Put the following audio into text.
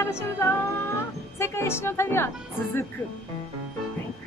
楽しむぞ。世界一周の旅は続く。